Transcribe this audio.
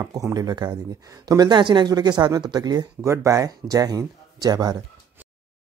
आपको home deliver करा देंगे। तो मिलते हैं ऐसी नेक्स्ट वीडियो के साथ में, तब तक के लिए गुड बाय, जय हिंद, जय भारत।